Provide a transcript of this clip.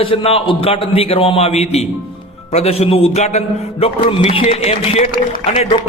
પ્રદર્શનના ઉદ્ઘાટનથી કરવામાં આવી હતી. પ્રદર્શનનું ઉદ્ઘાટન ડોક્ટર મિશેલ એમ શેઠ અને ડોક્ટર.